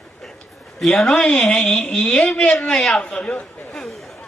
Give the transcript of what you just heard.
એનો એ મેર નહીં આવતો લ્યો.